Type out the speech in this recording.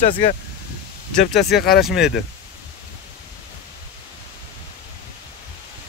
Japchasiga qarashmaydi.